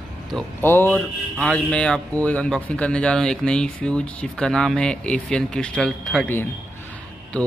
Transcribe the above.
तो और आज मैं आपको एक अनबॉक्सिंग करने जा रहा हूँ एक नई फ्यूज जिसका नाम है एशियन क्रिस्टल 13। तो।